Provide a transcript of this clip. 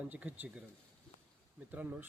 खच्चीकरण. मित्रांनो.